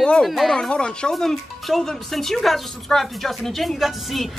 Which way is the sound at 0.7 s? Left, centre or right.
Left.